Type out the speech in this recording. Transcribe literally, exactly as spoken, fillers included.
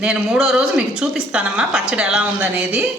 నేను మూడో రోజు మీకు చూపిస్తానమ్మా పచ్చడి ఎలా ఉందనేది.